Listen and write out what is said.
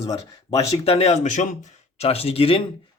Var. Başlıkta ne yazmışım? Çaşnigir'in